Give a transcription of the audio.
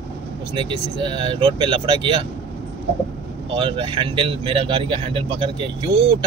उसने किसी रोड पे लफड़ा किया और हैंडल, मेरा गाड़ी का हैंडल पकड़ के यूं।